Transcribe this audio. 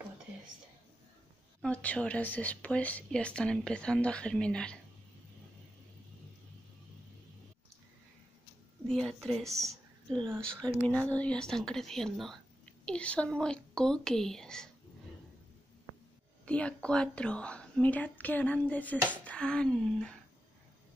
Potes. 8 horas después ya están empezando a germinar. Día 3. Los germinados ya están creciendo y son muy cookies. Día 4. Mirad qué grandes están.